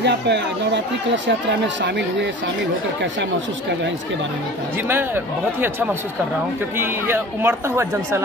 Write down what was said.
आप नवरात्रि कलश यात्रा में शामिल हुए, शामिल होकर कैसा महसूस कर रहे हैं, इसके बारे में बताएं। जी, मैं बहुत ही अच्छा महसूस कर रहा हूँ क्योंकि यह उमड़ता हुआ।